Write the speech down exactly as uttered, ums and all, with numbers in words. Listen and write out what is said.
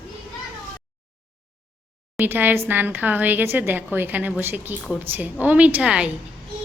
মিঠাইয়ের স্নান খাওয়া হয়ে গেছে, দেখো এখানে বসে কি করছে। ও মিঠাই।